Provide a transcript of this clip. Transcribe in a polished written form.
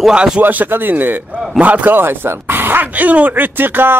Waxaas waa shaqadiinne, maxaad kaloo haysaan? Xaq inuu ictiqaado.